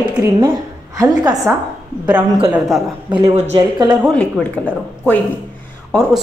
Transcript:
Cream में हल्का सा ब्राउन कलर डाला, भले वो जेल कलर हो, लिक्विड कलर हो, कोई भी, और उस।